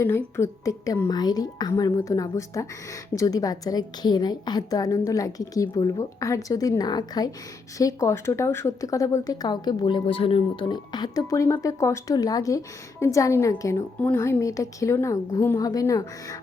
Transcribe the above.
নয়, প্রত্যেকটা মায়েরই আমার মতন অবস্থা। যদি বাচ্চারা খেয়ে নেয় এত আনন্দ লাগে কি বলবো, আর যদি না খায় সেই কষ্টটাও সত্যি কথা বলতে কাউকে বলে বোঝানোর মতো নয়। এত পরিমাপে কষ্ট লাগে, জানি না কেন, মনে হয় মেয়েটা খেলো না, ঘুম হবে না।